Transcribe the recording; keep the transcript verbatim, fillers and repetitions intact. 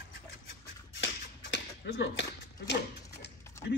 Let's go. Let's go. Give me.